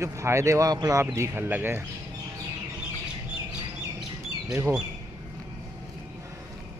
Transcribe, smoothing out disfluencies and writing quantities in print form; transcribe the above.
जो फायदे वह अपना आप दिखन लगे। देखो।